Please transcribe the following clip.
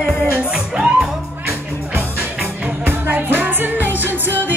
Like resignation to the